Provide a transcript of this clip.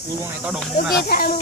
Ui, con này to đùng luôn nè.